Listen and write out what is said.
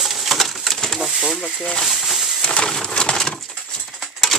Uma bomba aqui, ó.